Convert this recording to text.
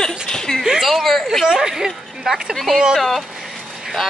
It's over. It's over. Back to cold. Back.